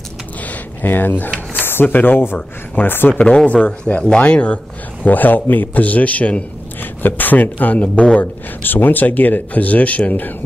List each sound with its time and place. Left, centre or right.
0.5 s a sound: left
1.5 s speech: left
3.2 s speech: left
5.0 s a man's voice: left
8.2 s a man's voice: left